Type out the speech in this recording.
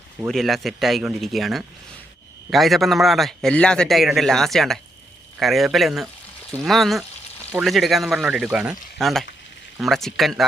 കോരിയെല്ലാം സെറ്റായിക്കൊണ്ടിരിക്കുകയാണ് guys. അപ്പം നമ്മളാണ്ടെ എല്ലാം സെറ്റായിട്ടുണ്ട്. ലാസ്റ്റ് ആണ്ടേ കറിവേപ്പില ഒന്ന് ചുമ്മാ ഒന്ന് പൊള്ളിച്ചെടുക്കാമെന്ന് പറഞ്ഞുകൊണ്ട് എടുക്കുകയാണ്. ആണ്ടേ നമ്മുടെ ചിക്കൻ.